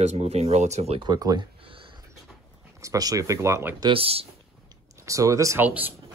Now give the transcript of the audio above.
Is moving relatively quickly, especially a big lot like this. So this helps.